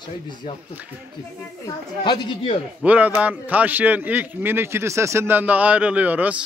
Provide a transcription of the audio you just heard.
Biz yaptık, bitti. Hadi gidiyoruz. Buradan Taşlı'nın ilk mini kilisesinden de ayrılıyoruz.